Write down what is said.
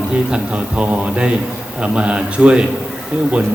ที่ทางททได้มาช่วยที่อุบล